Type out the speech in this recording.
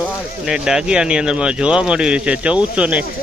ને ડાગી આની અંદરમાં જોવા મળી રહ્યું છે. 1400 ને.